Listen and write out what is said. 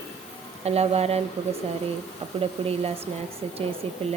అలా వారానికి ఒకసారి అప్పుడప్పుడు ఇలా స్నాక్స్ చేసి పిల్లలు.